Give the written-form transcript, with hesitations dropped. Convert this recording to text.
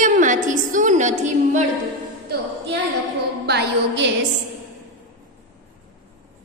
માંથી શું નથી મળતું? તો ત્યાં લખો બાયોગેસ.